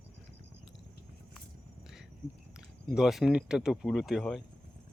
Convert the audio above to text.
10 মিনিটটা তো পুরোতে হয়।